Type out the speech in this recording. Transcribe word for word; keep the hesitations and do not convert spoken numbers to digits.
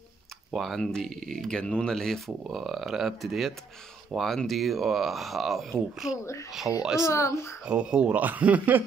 وعندي جنونة اللي هي فوق آه، رقبتي ديت، وعندي آه، حور. حور. حو اسم ماما. حورة.